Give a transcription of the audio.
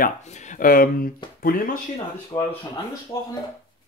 Ja, Poliermaschine hatte ich gerade schon angesprochen.